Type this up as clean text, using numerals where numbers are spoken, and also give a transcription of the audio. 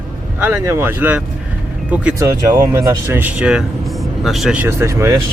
Ale nie ma źle. Póki co działamy na szczęście. Na szczęście jesteśmy jeszcze.